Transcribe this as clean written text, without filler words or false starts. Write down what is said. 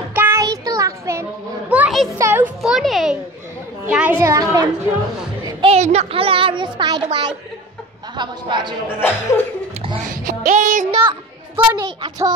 Guys, they're laughing. What is so funny? Guys are laughing. It is not hilarious, by the way. How much back? It is not funny at all.